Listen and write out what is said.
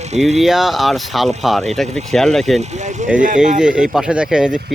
Urea আর sulphur, এটা কিন্তু খেয়াল রাখেন। এই যে এই পাশে দেখেন, এই যে।